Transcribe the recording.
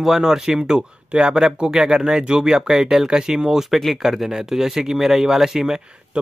1 और सिम 2। तो यहाँ पर आपको क्या करना है, जो भी आपका एयरटेल का सिम हो उस पर क्लिक कर देना है। तो जैसे कि मेरा ये वाला सिम है, तो।